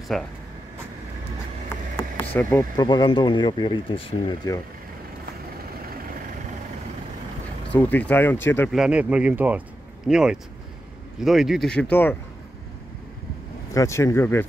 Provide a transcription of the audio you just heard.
Pse? Pse po propagandoni jo p'i rritin çmimet jo? Thu ti këta janë tjetër planet mërgimtarët. Njojt. Çdo i dyti shqiptar ka qenë gurbet.